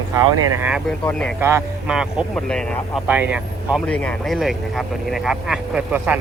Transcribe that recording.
เขาเนี่ยนะฮะเบื้องต้นเนี่ยก็มาครบหมดเลยนะครับเอาไปเนี่ยพร้อมลุยงานได้เลยนะครับตัวนี้นะครับอ่ะเปิดตัวสั่น